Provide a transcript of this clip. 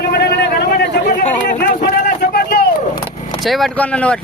చేయి పట్టుకున్నా నువ్వు.